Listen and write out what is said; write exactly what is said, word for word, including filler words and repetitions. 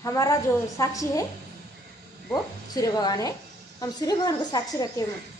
हमारा जो साक्षी है वो सूर्य भगवान है। हम सूर्य भगवान को साक्षी रख के।